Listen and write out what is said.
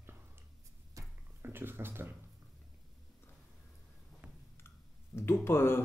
Acest castel. După